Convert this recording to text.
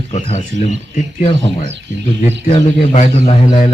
কথা আছিলে তেতিয়াৰ সময়ত। কিন্তু যেতিয়ালৈকে বাইদেউ লাহে লাহে।